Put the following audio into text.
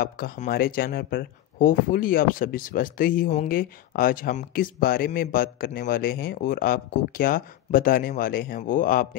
आपका हमारे चैनल पर। होपफुली आप सभी स्वस्थ ही होंगे। आज हम किस बारे में बात करने वाले हैं और आपको क्या बताने वाले हैं वो आपने।